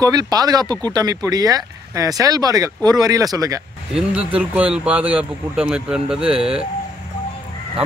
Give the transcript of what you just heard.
கோவில் பாதுகாப்பு கூட்டமைப்புடைய செயல்பாடுகள் ஒரு வரியில சொல்லுங்க. இந்து திருக்கோயில் பாதுகாப்பு கூட்டமைப்பு என்பது